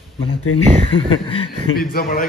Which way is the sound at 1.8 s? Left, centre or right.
Left.